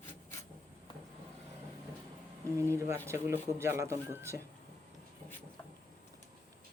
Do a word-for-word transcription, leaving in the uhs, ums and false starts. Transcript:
মিনির বাচ্চাগুলো খুব জ্বালাতন করছে।